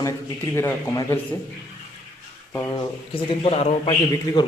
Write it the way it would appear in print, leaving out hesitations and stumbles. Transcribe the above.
অনেক বিক্রি করে কমাই ফেলছে। তো কিছুদিন পর আরও পাখি বিক্রি করবো।